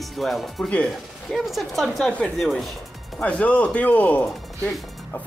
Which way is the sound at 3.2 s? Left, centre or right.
Centre.